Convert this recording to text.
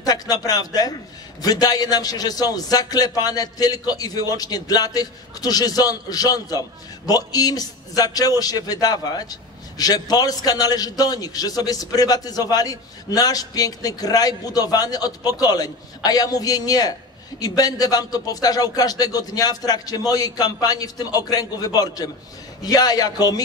Tak naprawdę wydaje nam się, że są zaklepane tylko i wyłącznie dla tych, którzy rządzą, bo im zaczęło się wydawać, że Polska należy do nich, że sobie sprywatyzowali nasz piękny kraj budowany od pokoleń. A ja mówię nie. I będę wam to powtarzał każdego dnia w trakcie mojej kampanii w tym okręgu wyborczym. Ja jako